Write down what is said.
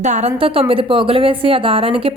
దారంతో 9 పోగులు వేసి ఆ దారానికి